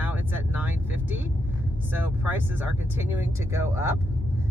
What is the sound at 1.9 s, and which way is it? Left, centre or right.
Speech, centre.